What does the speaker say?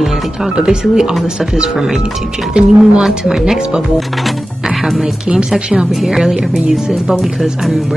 And TikTok. But basically all this stuff is for my YouTube channel. Then you move on to my next bubble. I have my game section over here. I rarely ever use this bubble because I'm